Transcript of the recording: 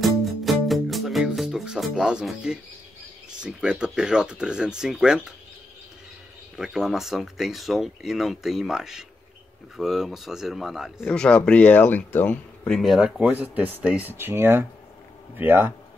Meus amigos, estou com essa Plasma aqui, 50 PJ 350. Reclamação que tem som e não tem imagem. Vamos fazer uma análise. Eu já abri ela, então. Primeira coisa, testei se tinha VA.